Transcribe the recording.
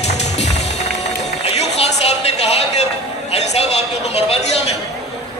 अयूब खान साहब ने कहा कि हाजी साहब, आपने तो मरवा दिया हमें।